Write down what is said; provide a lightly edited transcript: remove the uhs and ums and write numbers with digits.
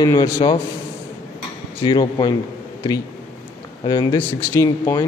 Inverse of 0.3 அது வந்து 16.